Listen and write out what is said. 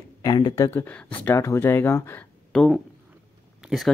And तक start हो जाएगा। तो इसका।